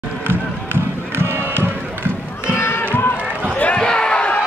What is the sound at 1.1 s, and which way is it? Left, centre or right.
Music, right.